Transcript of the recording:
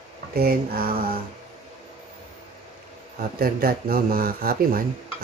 Then, after that, no, mga kahappy man,